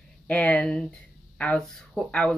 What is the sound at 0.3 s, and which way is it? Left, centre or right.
Speech, centre.